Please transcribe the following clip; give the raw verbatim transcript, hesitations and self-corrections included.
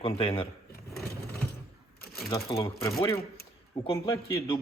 Контейнер для столових приборів. У комплекті до